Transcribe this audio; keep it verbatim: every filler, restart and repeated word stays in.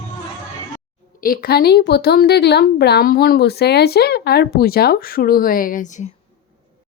এখানেই প্রথম দেখলাম ব্রাহ্মণ বসে গেছে আর পূজাও শুরু হয়ে গেছে।